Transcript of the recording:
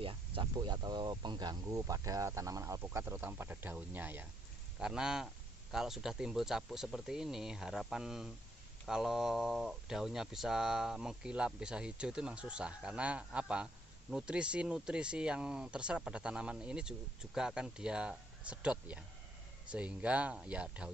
Ya, cabuk ya, atau pengganggu pada tanaman alpukat, terutama pada daunnya ya. Karena kalau sudah timbul cabuk seperti ini, harapan kalau daunnya bisa mengkilap, bisa hijau itu memang susah. Karena apa? Nutrisi-nutrisi yang terserap pada tanaman ini juga akan dia sedot ya, sehingga ya daun.